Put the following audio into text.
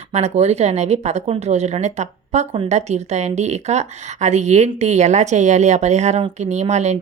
మన కోరికలు అనేవి 11 రోజుల్లోనే తప్పకుండా తీరుతాయండి. ఇక అది ఏంటి, ఎలా చేయాలి, ఆ పరిహారంకి నియమాలు ఏంటి?